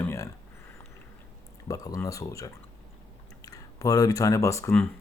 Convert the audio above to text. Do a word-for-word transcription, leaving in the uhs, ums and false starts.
Yani. Bakalım nasıl olacak. Bu arada bir tane baskın.